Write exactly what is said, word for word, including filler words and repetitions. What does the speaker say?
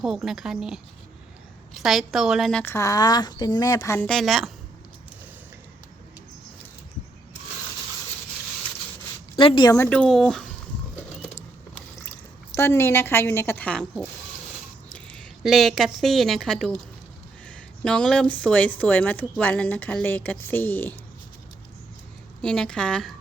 หกนะคะเนี่ย ไซส์โตแล้วนะคะ เป็นแม่พันธุ์ได้แล้ว แล้วเดี๋ยวมาดู ต้นนี้นะคะอยู่ในกระถางหก เลกาซี่นะคะดู น้องเริ่มสวยสวยมาทุกวันแล้วนะคะเลกาซี่ นี่นะคะ